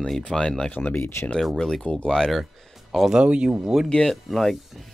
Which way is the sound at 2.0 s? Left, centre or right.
Centre.